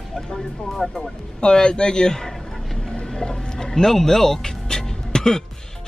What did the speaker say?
All right, thank you. No milk.